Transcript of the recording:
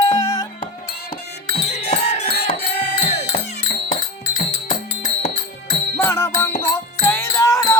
மனபங்கம் செய்தாட.